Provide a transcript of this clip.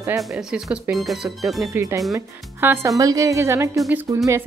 है। आप ऐसे इसको स्पिन कर सकते हो अपने फ्री टाइम में। हाँ, संभल के लेके जाना क्योंकि स्कूल में ऐसी।